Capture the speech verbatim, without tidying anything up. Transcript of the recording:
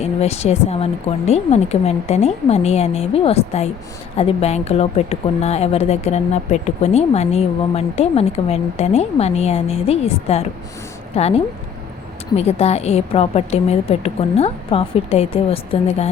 Invest చేసామనుకోండి, మనకి వెంటనే మనీ అనేవి వస్తాయి. అది బ్యాంకులో పెట్టుకున్న, ఎవరి దగ్గరన్నా పెట్టుకుని మనీ ఇవ్వమంటే మనకి వెంటనే మనీ అనేది ఇస్తారు. కానీ మిగతా ఏ ప్రాపర్టీ మీద పెట్టుకున్నా ప్రాఫిట్ అయితే వస్తుంది. కానీ.